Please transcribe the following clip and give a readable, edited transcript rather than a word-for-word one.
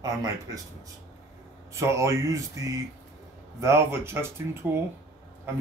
on my pistons. So I'll use the valve adjusting tool. I'm